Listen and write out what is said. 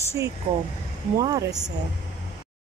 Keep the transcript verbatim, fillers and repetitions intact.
Οίκο. Μου άρεσε.